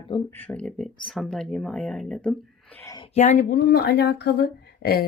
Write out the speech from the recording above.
Şöyle bir sandalyemi ayarladım. Yani bununla alakalı.